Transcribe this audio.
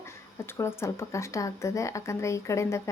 ಹಚ್ಕೊಳ್ಳೋಕೆ ಸ್ವಲ್ಪ ಕಷ್ಟ ಆಗ್ತದೆ. ಯಾಕಂದರೆ ಈ ಕಡೆಯಿಂದ.